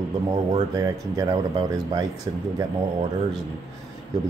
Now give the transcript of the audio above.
The more word that I can get out about his bikes, and he'll get more orders, and he'll be